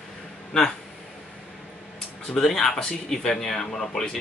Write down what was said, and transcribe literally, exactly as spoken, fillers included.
Nah, sebenarnya apa sih eventnya Monopolis?